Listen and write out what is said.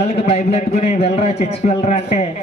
పిల్లలకి బైబిల్ పెట్టుకుని వెళ్ళరా చర్చికి వెళ్ళరా అంటే.